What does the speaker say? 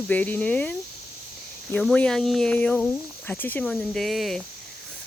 베리는 요 모양이에요. 같이 심었는데.